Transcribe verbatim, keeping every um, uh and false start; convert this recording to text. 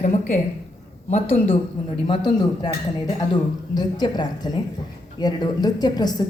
ಕಾರ್ಯಕ್ರಮಕ್ಕೆ ಮತ್ತೊಂದು ಮುನ್ನುಡಿ, ಮತ್ತೊಂದು ಪ್ರಾರ್ಥನೆ ಇದೆ. ಅದು ನೃತ್ಯ ಪ್ರಾರ್ಥನೆ. ಎರಡು ನೃತ್ಯ ಪ್ರಸ್ತುತಿ.